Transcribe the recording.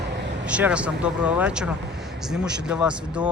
Ще раз вам доброго вечора. Зніму ще для вас відео.